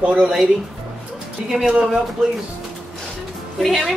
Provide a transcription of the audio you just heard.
Photo lady, can you give me a little milk, please? Can you hand me